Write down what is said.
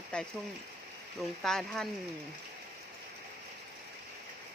แต่ช่วง หลวงตาท่าน